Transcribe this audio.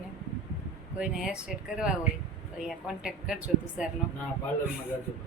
કોઈને hair set કરવા હોય તો અહીંયા કોન્ટેક્ટ કરજો તુષારનો. ના, પાર્લરમાં જાજો.